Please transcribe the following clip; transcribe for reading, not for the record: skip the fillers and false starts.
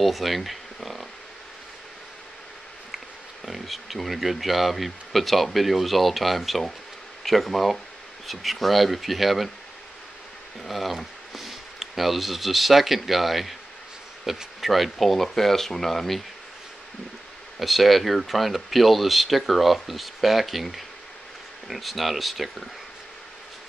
Whole thing. He's doing a good job. He puts out videos all the time, so check him out. Subscribe if you haven't. Now this is the second guy that tried pulling a fast one on me. I sat here trying to peel this sticker off this backing, and it's not a sticker.